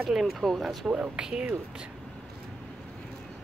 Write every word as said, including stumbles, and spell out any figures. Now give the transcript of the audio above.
Paddling pool, that's well cute.